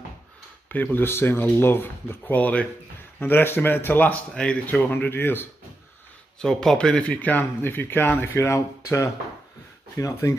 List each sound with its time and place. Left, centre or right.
0.7 s speech: left
4.3 s speech: centre
4.6 s speech: left
6.4 s speech: centre; by 8.5 s left
8.5 s speech: left